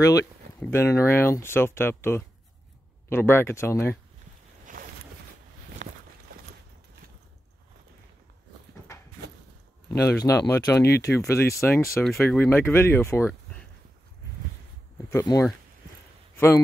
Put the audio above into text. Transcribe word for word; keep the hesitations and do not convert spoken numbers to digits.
Acrylic, we bend it around, self-tap the little brackets on there. I know there's not much on YouTube for these things, so we figured we'd make a video for it. We put more foam.